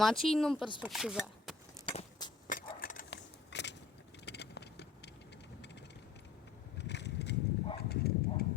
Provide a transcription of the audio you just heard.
Macie inną perspektywę.